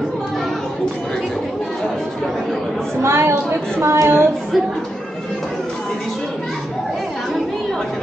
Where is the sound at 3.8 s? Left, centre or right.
Right.